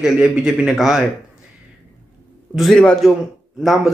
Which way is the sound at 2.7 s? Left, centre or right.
Centre.